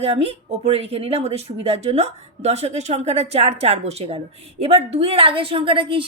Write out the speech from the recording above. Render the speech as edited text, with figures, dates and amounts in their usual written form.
আমি ওপরে লিখে নিলাম ওদের সুবিধার জন্য। দশকের সংখ্যাটা 4, 4 বসে গেল। এবার দুইয়ের আগের সংখ্যাটা কি?